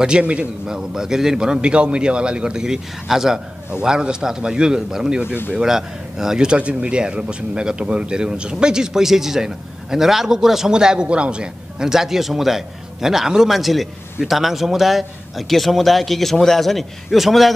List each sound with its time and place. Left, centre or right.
0.0 s speech: right; by 17.5 s centre